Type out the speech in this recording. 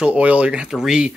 Oil. You're gonna have to